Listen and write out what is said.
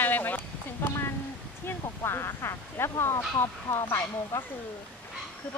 ถึงประมาณเที่ยงกว่าๆค่ะ แล้วพอบ่ายโมงก็คือ